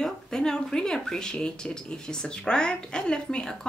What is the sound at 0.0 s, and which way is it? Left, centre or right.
Speech, centre.